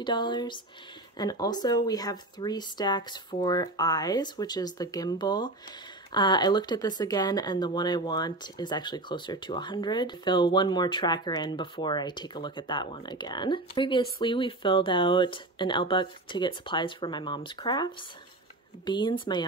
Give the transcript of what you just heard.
$50. And also we have 3 stacks for eyes, which is the gimbal. I looked at this again, and the one I want is actually closer to 100. Fill one more tracker in before I take a look at that one again. Previously, we filled out an Elbuck to get supplies for my mom's crafts, beans, my